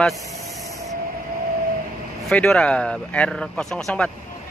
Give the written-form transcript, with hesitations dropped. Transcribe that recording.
Mas Fedora R004.